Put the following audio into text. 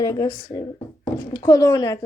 Göstereyim. Bu kolonya.